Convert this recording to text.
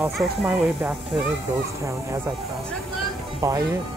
I'll circle my way back to Ghost Town as I pass by it.